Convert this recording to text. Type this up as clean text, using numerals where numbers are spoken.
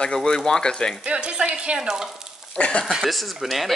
Like a Willy Wonka thing. Ew, it tastes like a candle. This is banana.